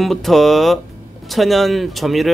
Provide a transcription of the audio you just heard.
지금부터 천연 조미료.